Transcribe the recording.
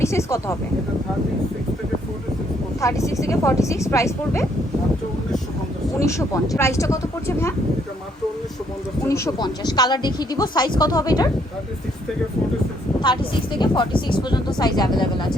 Size কত হবে? এটা 36 থেকে 46। 36 থেকে 46। প্রাইস পড়বে? মাত্র 1950। 1950। প্রাইসটা কত পড়ছে ভাইয়া? এটা মাত্র 1950। 1950। কালার দেখিয়ে দিব। সাইজ কত হবে এটার? 36 থেকে 46। 36 থেকে 46 পর্যন্ত সাইজ অ্যাভেলেবেল আছে।